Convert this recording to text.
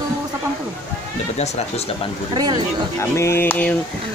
180. Dapatnya 180. Real. Amin.